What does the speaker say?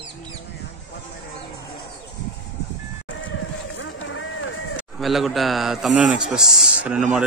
வெள்ளக்குட்டை தமிழன் எக்ஸ்பிரஸ் 2 மாடு.